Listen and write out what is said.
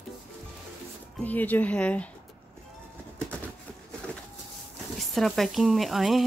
ये जो है इस तरह पैकिंग में आए हैं।